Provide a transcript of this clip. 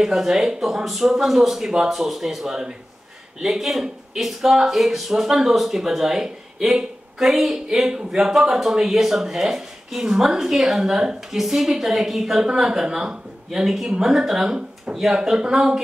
देखा जाए तो हम स्वप्न दोष की बात सोचते हैं इस बारे में, लेकिन इसका एक स्वप्न दोष के बजाय एक व्यापक अर्थों में यह शब्द है कि मन के अंदर किसी भी तरह की कल्पना करना, यानी कि मन तरंग या कल्पनाओं के।